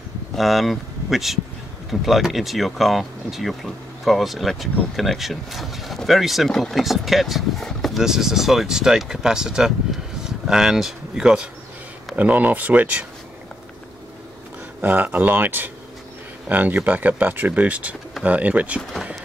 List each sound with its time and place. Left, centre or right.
0.4 s speech: centre
7.6 s boat: centre
8.0 s speech: centre
12.2 s speech: right
14.8 s speech: right